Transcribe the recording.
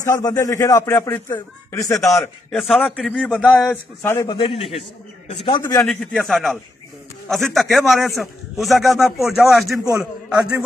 खास बंदे लिखे न अपने अपने रिश्तेदार। एह् साढ़ा करीबी बंदा ऐ, साढ़े बंदे नहीं लिखे। इस गलत बयानी कीती ऐ साढ़े नाल। असें धक्के मारे इस। उस आखेआ, "मैं भुल्ल जाओ एसडीएम कोल, एसडीएम।"